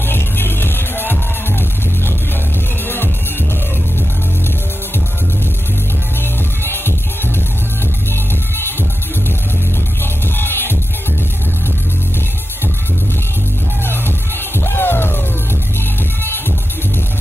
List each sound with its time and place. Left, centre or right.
0.1 s music: left
6.6 s music: left
10.3 s music: left
14.6 s music: left